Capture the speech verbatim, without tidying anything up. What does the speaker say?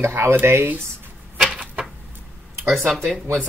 The holidays or something, when